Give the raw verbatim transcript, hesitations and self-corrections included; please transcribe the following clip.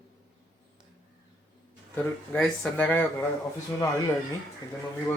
तर गाईज, संध्याकाळी घरात ऑफिसमधून आलेलो आहे मी. इथे मम्मी.